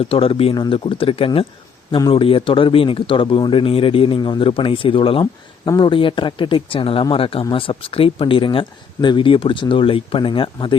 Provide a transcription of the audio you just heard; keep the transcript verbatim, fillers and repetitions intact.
தொடர்பு எண் வந்து கொடுத்துருக்கேங்க. நம்மளுடைய தொடர்பு எண்ணுக்கு தொடர்பு கொண்டு நேரடியாக நீங்கள் வந்து விற்பனை செய்து கொள்ளலாம். நம்மளுடைய டிராக்டர்டெக் சேனலை மறக்காமல் சப்ஸ்கிரைப் பண்ணிடுங்க. இந்த வீடியோ பிடிச்சிருந்தோ லைக் பண்ணுங்கள். மற்ற.